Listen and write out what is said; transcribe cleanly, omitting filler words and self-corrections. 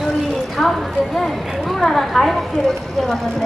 저희 다음 무대는 오로라랑 아이먹기를 준비해봤는데.